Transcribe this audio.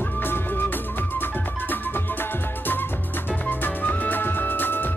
(no speech)